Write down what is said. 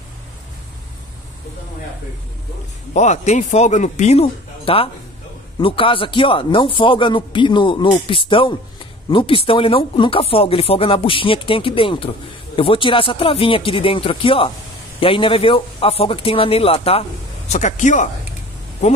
Ó, tem folga no pino, tá? No caso aqui, ó, não folga no pistão. No pistão ele nunca folga, ele folga na buchinha que tem aqui dentro. Eu vou tirar essa travinha aqui de dentro aqui, ó. E aí, né, vai ver a folga que tem lá nele lá, tá? Só que aqui, ó, como